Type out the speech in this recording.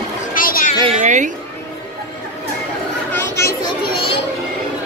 Hi guys. Hey, you ready? Hi guys, so today.